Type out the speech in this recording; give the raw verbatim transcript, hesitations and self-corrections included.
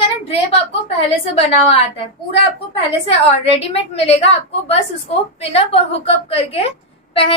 ना ड्रेप आपको पहले से बना हुआ आता है, पूरा आपको पहले से और रेडीमेड मिलेगा, आपको बस उसको पिनअप और हुकअप करके पहन।